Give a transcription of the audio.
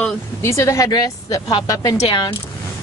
These are the headrests that pop up and down.